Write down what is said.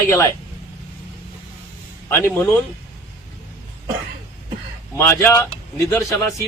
गेलाय आणि म्हणून माझ्या निदर्शनास ही.